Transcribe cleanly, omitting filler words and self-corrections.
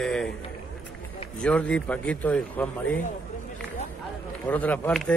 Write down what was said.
Jordi, Paquito y Juan Marín. Por otra parte,